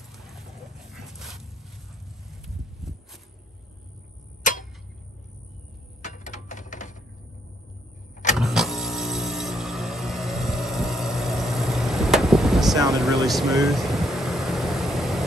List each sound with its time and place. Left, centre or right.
0.9 s a sound: centre
6.0 s typewriter: left
8.4 s music: centre